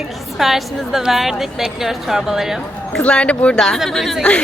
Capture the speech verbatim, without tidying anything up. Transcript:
Siparişimizi de verdik. Bekliyoruz çorbaları. Kızlar da burada.